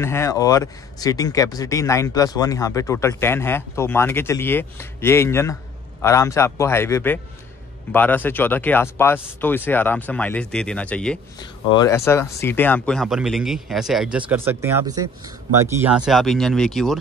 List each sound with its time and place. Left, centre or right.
0.0 s speech: centre